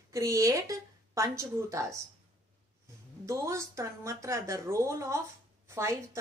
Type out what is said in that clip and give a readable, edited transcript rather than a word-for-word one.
Create Panchabhutas. Those Tanmatra, the role of five